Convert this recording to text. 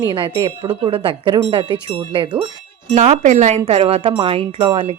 నేనైతే ఎప్పుడు కూడా దగ్గరుండి అయితే చూడలేదు. నా పెళ్ళైన తర్వాత మా ఇంట్లో వాళ్ళకి.